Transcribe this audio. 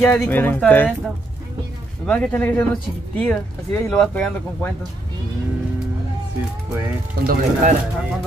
Ya di cómo está esto. Lo que pasa es que tiene que ser unos chiquitillos, así y lo vas pegando con cuentos. Sí, pues. Con doble cara.